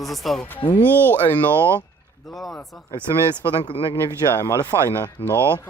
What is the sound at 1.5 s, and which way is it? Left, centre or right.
Speech, right.